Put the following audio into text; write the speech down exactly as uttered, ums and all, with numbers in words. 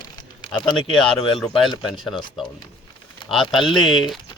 అతనికి ఆరు వేల రూపాయలు పెన్షన్ వస్తూ ఉంది. ఆ తల్లి.